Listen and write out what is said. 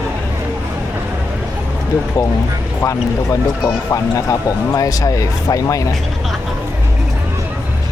ลูกโป่งควันทุกคนลูกโป่งควันนะครับผมไม่ใช่ไฟไหม้นะ